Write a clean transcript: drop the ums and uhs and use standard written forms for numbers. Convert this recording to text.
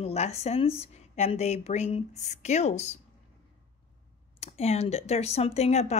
Lessons and they bring skills. And there's something about